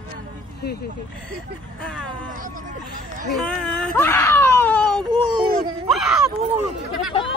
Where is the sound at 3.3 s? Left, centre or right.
Centre.